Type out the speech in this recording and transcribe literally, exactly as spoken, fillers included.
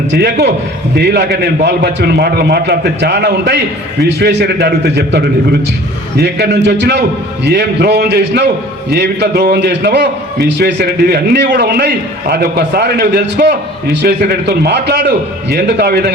చెయ్యకు. డైలాగా నేను బాల్ బచ్చన్ మాటలు మాట్లాడితే చాలా ఉంటాయి. విశ్వేశ్వరరెడ్డి అడిగితే చెప్తాడు నీ గురించి. ఎక్కడి నుంచి వచ్చినావు, ఏం ద్రోహం చేసినావు, ఏ విట్ల ద్రోహం చేసినావో విశ్వేశ్వరరెడ్డి అన్నీ కూడా ఉన్నాయి. అది ఒక్కసారి నువ్వు తెలుసుకో. విశ్వేశ్వరరెడ్డితో మాట్లాడు. ఎందుకు ఆ విధంగా?